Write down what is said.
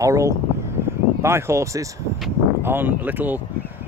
Orrell by horses on little